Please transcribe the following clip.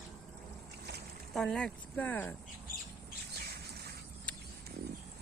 ตอนแรกคิดว่า